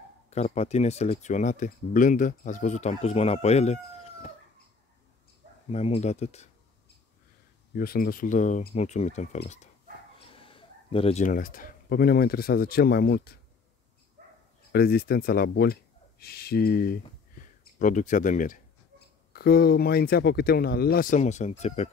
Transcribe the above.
Carpatine selecționate, blândă, ați văzut, am pus mâna pe ele. Mai mult de atât, eu sunt destul de mulțumit în felul ăsta de reginele astea. Pe mine mă interesează cel mai mult rezistența la boli și producția de miere. Că mai înțeapă câte una, lasă-mă să înțepe.